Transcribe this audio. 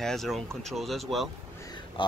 Has their own controls as well.